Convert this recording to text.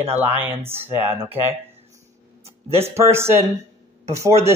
a Lions fan, okay? This person, before this